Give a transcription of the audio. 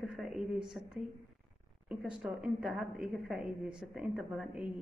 Ka faa-iideysatay, inkastoo inta hadda iga faa-iideysatay inta badan ay.